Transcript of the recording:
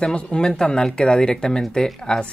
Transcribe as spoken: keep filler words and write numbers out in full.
Tenemos un ventanal que da directamente hacia